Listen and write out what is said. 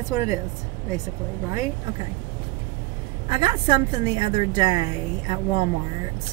That's what it is, basically, right? Okay. I got something the other day at Walmart.